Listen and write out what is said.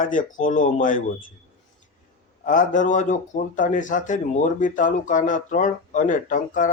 આજે ખોલવામાં આવ્યો છે. આ દરવાજો ખોલતાની સાથે જ મોરબી તાલુકાના 3 અને ટંકારા.